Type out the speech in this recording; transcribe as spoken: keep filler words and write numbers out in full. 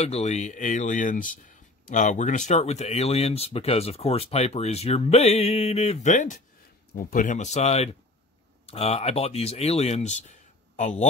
Ugly aliens. Uh, we're gonna start with the aliens because, of course, Piper is your main event. We'll put him aside. Uh, I bought these aliens a long